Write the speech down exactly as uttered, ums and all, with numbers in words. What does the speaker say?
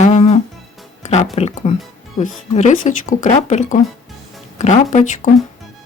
Ставимо крапельку, ось рисочку, крапельку, крапочку.